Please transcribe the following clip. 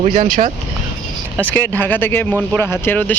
অভিযান 7। আজকে ঢাকা থেকে মনপুরা হাতিয়ার উদ্দেশ্যে।